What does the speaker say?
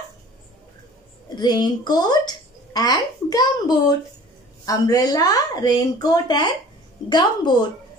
Raincoat and gumboot. Umbrella, raincoat and gumboot.